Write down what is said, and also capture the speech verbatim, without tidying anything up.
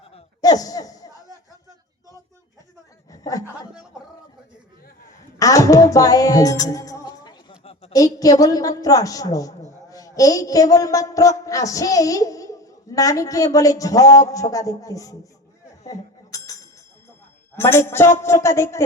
Yes. Abu Bayen এই কেবলমাত্র আসলো, এই কেবলমাত্র আসেই নানিকে বলে ঝক ঝোকা দেখতেছি, মানে চকচকা দেখতে।